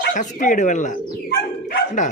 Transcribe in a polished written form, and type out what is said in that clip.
ഹസ്പീഡ് വെള്ള കണ്ടാ.